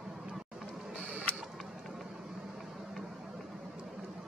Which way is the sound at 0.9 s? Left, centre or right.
Right.